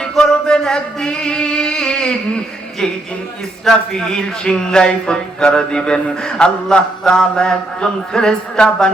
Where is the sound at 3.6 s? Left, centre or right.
Centre.